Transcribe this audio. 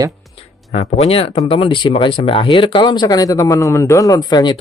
Nah, pokoknya teman-teman disimak aja sampai akhir. Kalau misalkan teman-teman mendownload filenya itu